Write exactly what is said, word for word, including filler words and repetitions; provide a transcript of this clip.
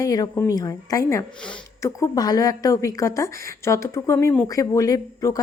এরকমই হয়, তাই না? তো খুব ভালো একটা অভিজ্ঞতা, যতটুকু আমি মুখে বলে প্রকাশ।